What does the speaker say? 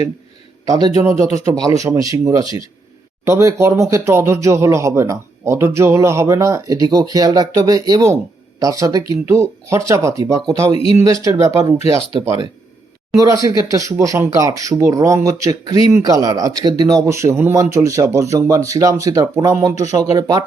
তাদের জন্য যথেষ্ট ভালো সময় সিংহ রাশির। তবে কর্মক্ষেত্র অধৈর্য হলে হবে না, অধৈর্য হলে হবে না, এদিকেও খেয়াল রাখতে হবে এবং তার সাথে কিন্তু খরচাপাতি বা কোথাও ইনভেস্টের ব্যাপার উঠে আসতে পারে। সিংহ রাশির ক্ষেত্রে শুভ সংখ্যা 8, শুভ রং হচ্ছে ক্রিম কালার। আজকের দিনে অবশ্যই হনুমান চল্লিশা, বজরংবান, শ্রীরাম সীতার প্রণাম মন্ত্র সহকারে পাঠ।